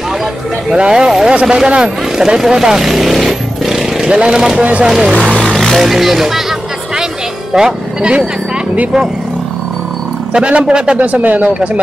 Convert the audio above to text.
Malayo. Ayun, sabay ka na. Sabay po kita. Diyan lang naman po yan sa ano eh. Sa Emilio, no? Angkas ka, hindi? Po? Hindi. Hindi po. Sabay lang po kita doon sa may ano kasi.